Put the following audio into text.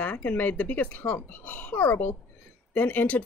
Back and made the biggest hump. Horrible. Then entered.